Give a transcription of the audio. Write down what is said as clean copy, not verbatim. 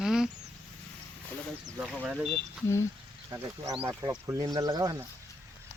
ચલો ગાઈસ, બ્લોગમાં બનાવી લેજો. કારણ કે શું, આમાં થોડા ફૂલની અંદર લગાવે ને.